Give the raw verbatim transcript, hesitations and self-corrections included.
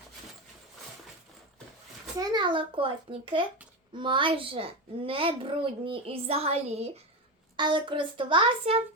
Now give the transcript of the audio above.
Це налокотники, майже не брудні і взагалі, але користувався.